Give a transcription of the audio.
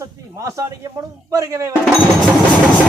சக்தி மாசாணியம்மனும் வருகவே வருக.